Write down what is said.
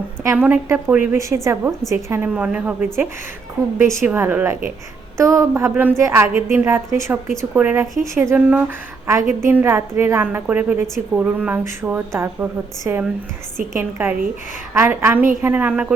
এমন একটা পরিবেশে যাব যেখানে মনে হবে যে খুব বেশি ভালো লাগে। তো ভাবলাম যে আগের দিন রাত্রে সব কিছু করে রাখি, সেজন্য আগের দিন রাত্রে রান্না করে ফেলেছি গরুর মাংস, তারপর হচ্ছে চিকেন কারি। আর আমি এখানে রান্না।